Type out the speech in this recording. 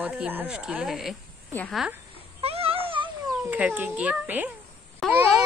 बहुत ही मुश्किल है। यहाँ घर के गेट पे।